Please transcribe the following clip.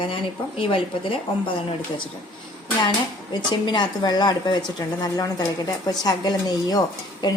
ഞാനിപ്പം ഈ വലിപ്പത്തിൽ 9 എണ്ണം എടുത്ത് വെച്ചിട്ടുണ്ട്. ഞാൻ ചെമ്പിനകത്ത് വെള്ളം അടുപ്പ് വെച്ചിട്ടുണ്ട്, നല്ലോണം തിളക്കട്ടെ. അപ്പോൾ ശകലം നെയ്യോ എണ്ണ.